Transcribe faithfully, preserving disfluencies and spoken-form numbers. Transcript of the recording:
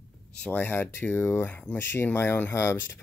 So I had to machine my own hubs to put